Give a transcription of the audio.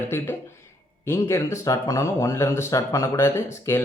எடுத்துக்கிட்டு இங்கேருந்து ஸ்டார்ட் பண்ணணும். 1லேருந்து ஸ்டார்ட் பண்ணக்கூடாது. ஸ்கேல்.